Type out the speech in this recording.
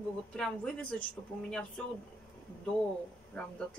Вот прям вывязать, чтобы у меня все прям дотла.